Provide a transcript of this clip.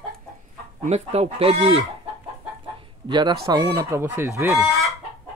Como é que tá o pé de araçaúna para vocês verem.